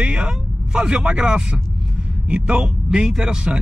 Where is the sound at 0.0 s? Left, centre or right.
Right.